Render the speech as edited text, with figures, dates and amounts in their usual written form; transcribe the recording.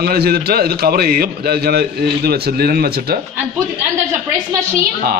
അങ്ങനെ ചെയ്തിട്ട് ഇത് കവർ ചെയ്യും, ഇങ്ങനെ ഇത് വെച്ച് ലിനൻ വെച്ചിട്ട്. And put it under the press machine.